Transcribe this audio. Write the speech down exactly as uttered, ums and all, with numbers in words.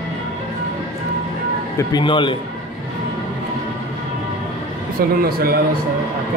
De pinole. Son unos helados acá.